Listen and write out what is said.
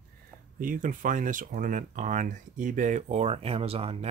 You can find this ornament on eBay or Amazon now.